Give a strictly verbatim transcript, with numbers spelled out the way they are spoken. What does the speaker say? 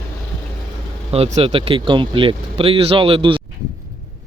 Оце такий комплект. Приїжджали дуже.